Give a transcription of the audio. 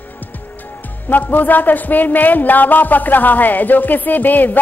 मकबूजा कश्मीर में लावा पक रहा है जो किसी भी।